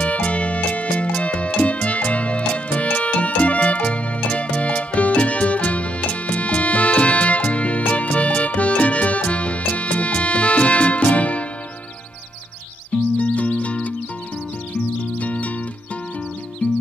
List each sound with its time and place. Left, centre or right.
0.0 s music: left
13.2 s music: left
15.1 s music: left
16.6 s music: left